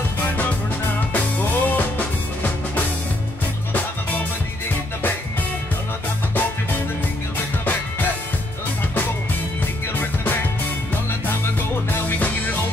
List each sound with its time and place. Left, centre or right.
1.1 s music: left